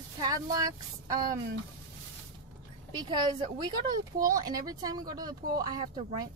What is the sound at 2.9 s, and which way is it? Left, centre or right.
Speech, centre.